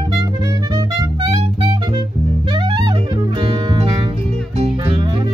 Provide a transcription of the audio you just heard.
(no speech)